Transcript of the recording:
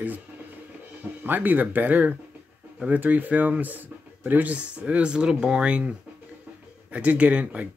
Might be the better of the three films, but it was a little boring. I did get in, like,